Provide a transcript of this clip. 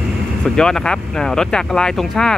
สุดยอดนะครับรถจักรลายธงชาติ